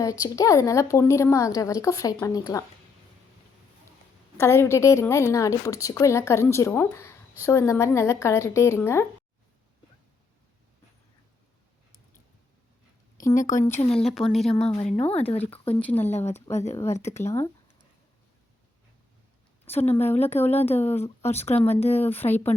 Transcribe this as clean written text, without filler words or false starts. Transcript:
வச்சுக்கிட்டு அது நல்லா பொன்னிறமாக ஆகிற வரைக்கும் ஃப்ரை பண்ணிக்கலாம். கலரி விட்டுட்டே இருங்க, இல்லைன்னா அடி பிடிச்சிக்கும், இல்லைன்னா கரிஞ்சிரும். ஸோ இந்த மாதிரி நல்லா கலரிட்டே இருங்க. இன்னும் கொஞ்சம் நல்லா பொன்னிறமாக வரணும், அது வரைக்கும் கொஞ்சம் நல்லா வறுத்துக்கலாம். ஸோ நம்ம எவ்வளோக்கு எவ்வளோ அந்த ஹார்ஸ் கிராம் வந்து ஃப்ரை